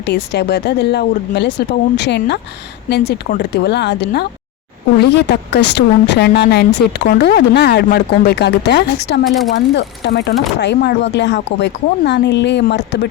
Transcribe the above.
ಟೇಸ್ಟಿಯಾಗಿ ಬರುತ್ತೆ. ಅದೆಲ್ಲ ಹುರಿದ್ಮೇಲೆ ಸ್ವಲ್ಪ ಹುಣಸೆಹಣ್ಣ ನೆನೆಸಿಟ್ಕೊಂಡಿರ್ತೀವಲ್ಲ, ಅದನ್ನು ಹುಳಿಗೆ ತಕ್ಕಷ್ಟು ಹುಣಸೆಹಣ್ಣ ನೆನೆಸಿಟ್ಕೊಂಡು ಅದನ್ನು ಆ್ಯಡ್ ಮಾಡ್ಕೊಬೇಕಾಗುತ್ತೆ. ನೆಕ್ಸ್ಟ್ ಆಮೇಲೆ ಒಂದು ಟೊಮೆಟೊನ ಫ್ರೈ ಮಾಡುವಾಗಲೇ ಹಾಕೋಬೇಕು. ನಾನಿಲ್ಲಿ ಮರ್ತು ಬಿಟ್ಟು.